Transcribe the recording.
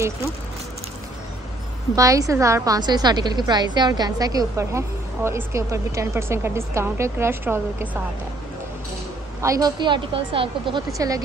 देख लो, 22,500 इस आर्टिकल की प्राइस है और गैंसा के ऊपर है और इसके ऊपर भी 10% का डिस्काउंट है, क्रश ट्राउज़र के साथ है। I hope ये आर्टिकल्स आपको बहुत अच्छा लगे।